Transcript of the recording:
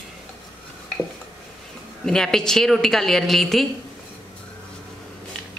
मैंने यहाँ पे 6 रोटी का लेयर ली थी।